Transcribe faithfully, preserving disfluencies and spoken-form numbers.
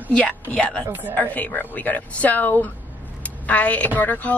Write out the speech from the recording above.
Yeah, yeah, that's okay. Our favorite we go to. So I ignored her call.